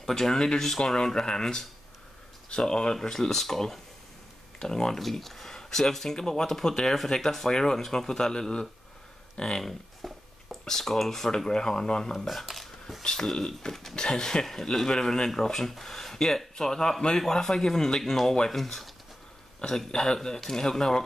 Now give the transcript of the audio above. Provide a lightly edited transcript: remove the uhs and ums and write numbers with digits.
But generally they're just going around their hands. So oh, there's a little skull that I'm going to be. See, I was thinking about what to put there. If I take that fire out, I'm just going to put that little skull for the grey horned one, and just a little bit of an interruption. Yeah, so I thought maybe what if I give him like no weapons? I was like, how can that work?